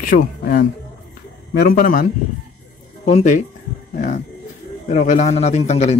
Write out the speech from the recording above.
Ayan. Meron pa naman. Konti. Ayan. Pero kailangan na natin tanggalin.